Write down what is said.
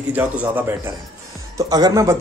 की जाओ तो ज़्यादा बेटर है। तो अगर मैं